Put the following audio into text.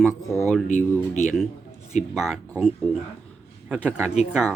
มาขอรีวิวเหรียญ10 บาทขององค์ รัชกาลที่